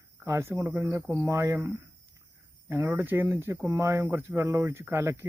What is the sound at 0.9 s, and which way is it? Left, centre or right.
Speech, right.